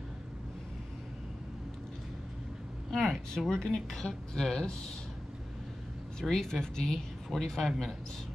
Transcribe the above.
Alright, so we're going to cook this 350, 45 minutes.